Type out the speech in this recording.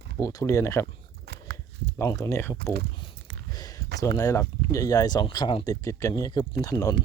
ปลูกทุเรียนนะครับ ร่องตรงนี้คือปลูก ส่วนในหลักใหญ่ๆสองข้างติดๆกันนี้คือเป็นถนน